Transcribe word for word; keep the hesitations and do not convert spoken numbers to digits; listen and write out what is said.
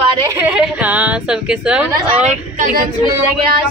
हाँ सबके सब और कजन्स मिल जाएंगे आज।